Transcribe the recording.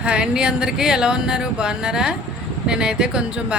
Hi అండి అందరికీ, ఎలా ఉన్నారు? బాగున్నారా? నేనైతే కొంచెం.